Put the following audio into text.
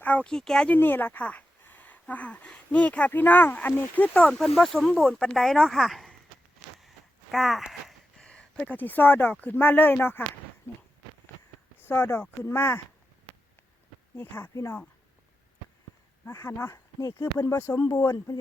เอาขี้แก๊สอยู่นี่ล่ะค่ะ เนาะค่ะนี่ค่ะพี่น้องอันนี้คือต้นเพิ่นบ่สมบูรณ์ปานใดเนาะค่ะ กะ เพิ่นก็สิซ้อดอกขึ้นมาเลยเนาะค่ะนี่ ซ้อดอกขึ้นมา นี่ค่ะ พี่น้อง นะคะเนาะนี่คือเพิ่นบ่สมบูรณ์เพิ่น